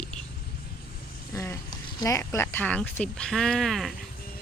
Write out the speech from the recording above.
และกระถาง 15